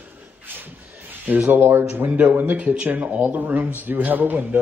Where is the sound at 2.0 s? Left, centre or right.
Right.